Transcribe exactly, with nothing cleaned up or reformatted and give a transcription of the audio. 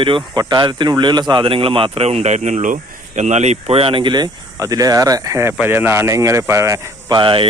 ഒരു കൊട്ടാരത്തിനുള്ളിലുള്ള സാധനങ്ങൾ മാത്രമേ ഉണ്ടായിരുന്നുള്ളൂ. എന്നാൽ ഇപ്പോഴാണെങ്കിൽ അതിലേറെ പഴയ നാണയങ്ങൾ, പഴയ.